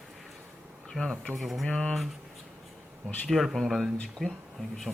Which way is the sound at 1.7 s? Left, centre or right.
Centre.